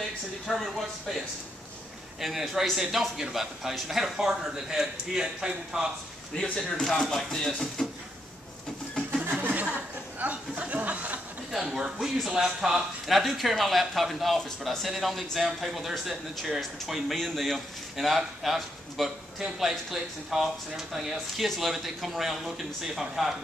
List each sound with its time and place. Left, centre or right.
0.5 s a man's voice: centre
6.4 s speech: centre
6.9 s speech: centre
10.1 s a sound: right
11.5 s speech: centre